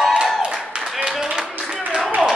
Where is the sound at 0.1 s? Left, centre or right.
Right.